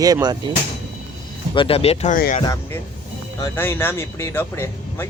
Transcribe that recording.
એ માટી બધા બેઠા હે આરામને. હવે તઈ નામી પ્રીત અપડે.